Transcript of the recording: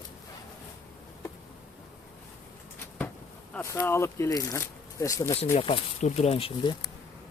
Hatta alıp geleyim ben. Beslemesini yapayım. Durdurayım şimdi.